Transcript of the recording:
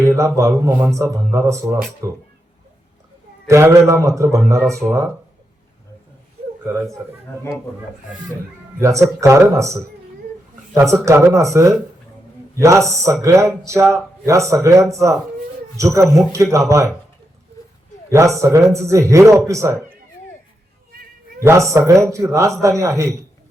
वेळेला बाळूमामांचा भंडारा सोहळा असतो, त्यावेळेला मात्र भंडारा सोहळा करायचा नाही. याचं कारण असं, या सगळ्यांचा जो काय मुख्य गाभा आहे, या सगळ्यांचं जे हेड ऑफिस आहे, या सगळ्यांची राजधानी आहे.